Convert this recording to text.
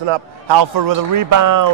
Up, Halford with a rebound.